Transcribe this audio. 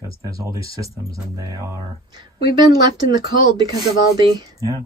Because there's all these systems and they are... We've been left in the cold because of all the